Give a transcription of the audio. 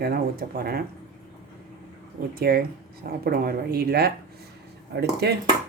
தான் ஊற்ற போகிறேன். ஊற்றி சாப்பிடுவோம், ஒரு வழி இல்லை. அடுத்து.